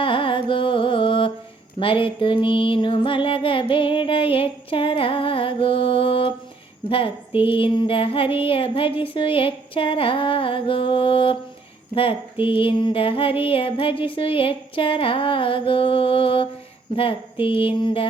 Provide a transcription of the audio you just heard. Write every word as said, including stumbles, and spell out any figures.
ಮರೆತು ನೀನು ಮಲಗಬೇಡ ಎಚ್ಚರಾಗೋ. ಭಕ್ತಿಯಿಂದ ಹರಿಯ ಭಜಿಸು ಎಚ್ಚರಾಗೋ. ಭಕ್ತಿಯಿಂದ ಹರಿಯ ಭಜಿಸು ಎಚ್ಚರಾಗೋ. ಭಕ್ತಿಯಿಂದ.